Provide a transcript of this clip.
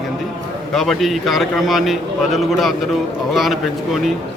కాబట్టి ఈ కార్యక్రమాన్ని ప్రజలు కూడా అందరూ అవగాహన పెంచుకొని.